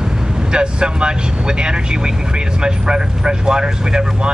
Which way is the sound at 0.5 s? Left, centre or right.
Right.